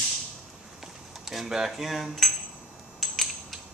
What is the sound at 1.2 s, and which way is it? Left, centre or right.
Speech, centre.